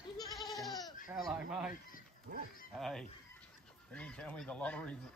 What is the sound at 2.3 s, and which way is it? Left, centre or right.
Speech, right.